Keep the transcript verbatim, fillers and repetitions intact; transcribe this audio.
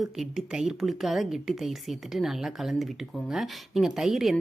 கெட்டி தயிர், புளிக்காத கெட்டி தயிர் சேர்த்துட்டு நல்லா கலந்து விட்டுக்கோங்க. நீங்கள் தயிர் எந்த